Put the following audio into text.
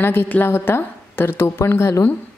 घेतला होता तर तो पण घालून.